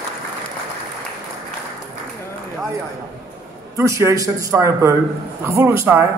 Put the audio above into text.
Ja. Touché, satisfy un peu. Gevoelige snaar.